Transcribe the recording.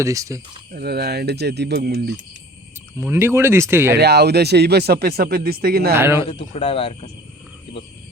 दिसते. अरे रांडच्या, ती बघ मुंडी. मुंडी कुठे दिसते? अरे अवदश, ही बघ, सफेद सफेद दिसते की नाही? तुकडा आहे बारका, ती बघ.